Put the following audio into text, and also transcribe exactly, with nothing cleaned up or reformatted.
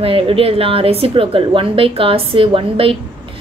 எப்படி எழுதலாம்? Reciprocal one by cos one by.